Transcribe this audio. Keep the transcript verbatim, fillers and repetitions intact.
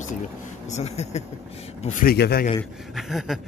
Och sen och flyga iväg här ju.